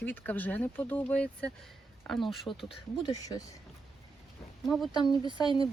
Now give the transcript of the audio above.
Квітка вже не подобається. А ну що тут? Буде щось? Мабуть, там небеса і не.